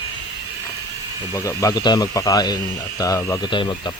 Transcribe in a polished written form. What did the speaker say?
So, bago tayo magpakain at bago tayo magtap.